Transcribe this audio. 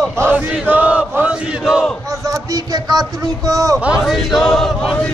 फांसी दो, फांसी दो। आज़ादी के कातिलों को फांसी दो, फांसी।